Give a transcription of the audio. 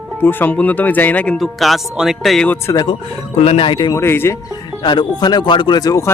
পুরো সম্পূর্ণ তো আমি জানি না, কিন্তু কাজ অনেকটা এগোচ্ছে। দেখো কল্যাণী আইটিআই মোড়ে এই যে, আর ওখানে ঘর করেছে। ওখানে।